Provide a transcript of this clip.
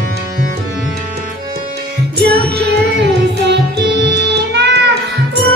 जो खिल सके ना।